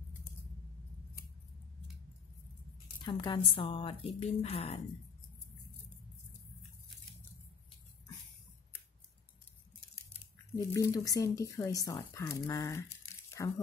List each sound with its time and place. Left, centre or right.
3.1 s a woman's voice: centre
10.7 s speech: centre